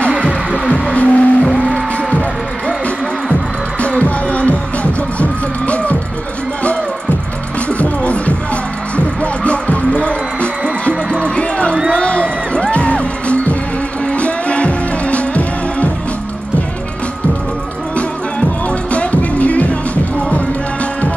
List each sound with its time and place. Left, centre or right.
0.2 s music: left
0.9 s music: left
3.8 s music: left
7.6 s music: left
18.7 s music: left